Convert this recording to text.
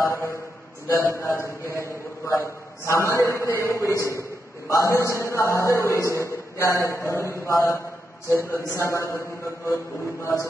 જુદા જુદા જગ્યાએ ગોઠવાય. સામાન્ય રીતે એવું હોય છે કે બાહ્ય ક્ષેત્ર હાજર હોય છે ત્યારે ધન વીજભાર ક્ષેત્ર દિશામાં ગતિ કરતો હોય, ભૂ વીજભાર.